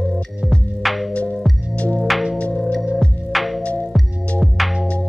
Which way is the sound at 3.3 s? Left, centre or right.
Centre.